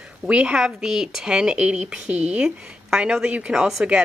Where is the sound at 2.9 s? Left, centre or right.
Centre.